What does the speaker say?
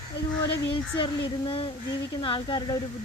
ഇതുപോലെ വീൽ ചെയറിലിരുന്ന് ജീവിക്കുന്ന ആൾക്കാരുടെ ഒരു.